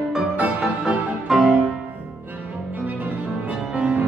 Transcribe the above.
(no speech)